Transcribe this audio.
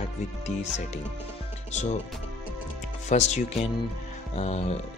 With the setting. So first you can